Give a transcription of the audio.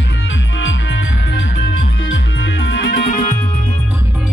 (no speech)